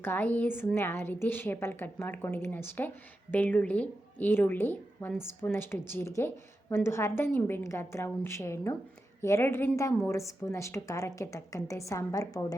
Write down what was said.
ಕಾಯಿ ಸುಮ್ಮನೆ ಆ ರೀತಿ ಶೇಪಲ್ಲಿ ಕಟ್ ಮಾಡ್ಕೊಂಡಿದ್ದೀನಿ ಅಷ್ಟೇ. ಬೆಳ್ಳುಳ್ಳಿ, ಈರುಳ್ಳಿ, 1 ಸ್ಪೂನಷ್ಟು ಜೀರಿಗೆ, ಒಂದು ಅರ್ಧ ನಿಂಬೆಹಣ್ಣು ಗಾತ್ರ ಹುಣಸೆಹಣ್ಣು, 2ರಿಂದ 3 ಸ್ಪೂನಷ್ಟು ಖಾರಕ್ಕೆ ತಕ್ಕಂತೆ ಸಾಂಬಾರು ಪೌಡರ್.